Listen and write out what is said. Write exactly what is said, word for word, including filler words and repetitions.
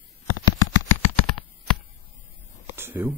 Two.